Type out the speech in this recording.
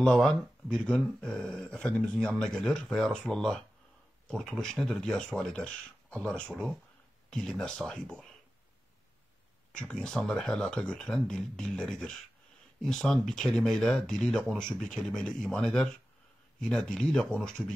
Anh bir gün Efendimizin yanına gelir ve ya Resulallah, kurtuluş nedir diye sual eder. Allah Resulü, diline sahip ol. Çünkü insanları helaka götüren dilleridir. İnsan bir kelimeyle, diliyle konuştuğu bir kelimeyle iman eder. Yine diliyle konuştuğu bir